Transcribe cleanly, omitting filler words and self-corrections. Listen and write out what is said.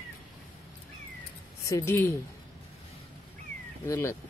Sedih. Gitu.